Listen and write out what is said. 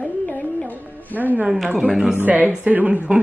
No, no, no, tu chi Come no, no? sei? Sei l'unico.